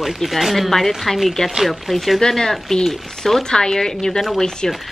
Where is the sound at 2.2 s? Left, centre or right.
Centre.